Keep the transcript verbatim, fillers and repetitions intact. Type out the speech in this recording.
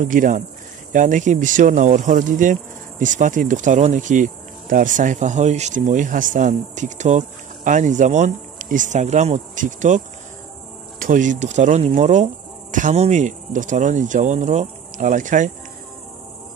Гиранд. Яъне ки бисёр наворҳоро дидем нисбати духтароне, ки дар саҳифаҳои иҷтимоӣ ҳастанд, Тикток, айни замон Инстаграму Тикток тоҷик духтарони моро, тамоми духтарони ҷавонро аллакай.